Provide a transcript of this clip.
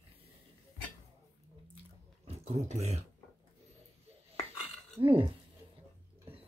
Крупные. Ну,